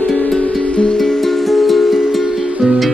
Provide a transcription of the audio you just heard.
(no speech)